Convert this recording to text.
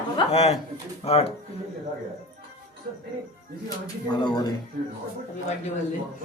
হ্যাঁ, আর ভালো করে।